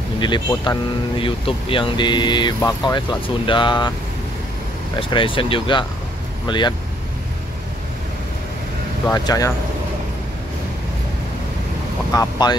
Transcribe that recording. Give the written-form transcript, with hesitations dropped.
Di liputan YouTube yang di Bakau ya, Selat Sunda, Excretion juga melihat cuacanya, kapalnya.